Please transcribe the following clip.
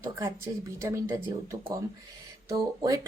খাচ্ছে, ভিটামিনটা যেহেতু কম, তো ওয়েট।